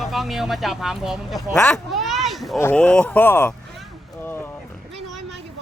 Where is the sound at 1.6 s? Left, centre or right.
Centre.